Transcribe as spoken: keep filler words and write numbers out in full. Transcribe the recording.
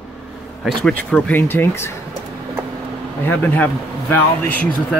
I switched propane tanks. I have been having valve issues with that.